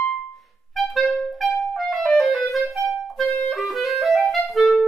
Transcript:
(no speech)